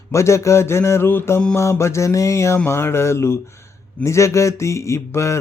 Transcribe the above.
ಭಜಕ ಜನರು ತಮ್ಮ ಭಜನೆಯ ಮಾಡಲು ನಿಜಗತಿ ಇಬ್ಬರ.